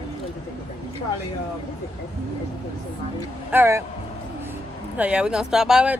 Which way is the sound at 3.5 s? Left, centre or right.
Centre.